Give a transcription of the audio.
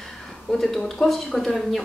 Вот эту вот кофточку, которая мне